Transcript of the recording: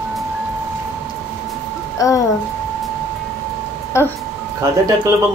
खा दे टकल।